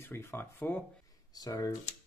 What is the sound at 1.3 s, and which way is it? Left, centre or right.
Speech, left.